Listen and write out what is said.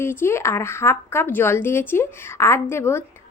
দিয়েছি আর half cup জল দিয়েছি। আর দেব।